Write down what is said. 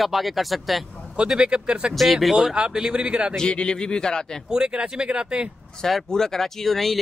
आप आगे कर सकते हैं, खुद भी पिकअप कर सकते हैं और आप डिलीवरी भी कराते हैं? जी, डिलीवरी भी कराते हैं। पूरे कराची में कराते हैं? सर पूरा कराची तो नहीं।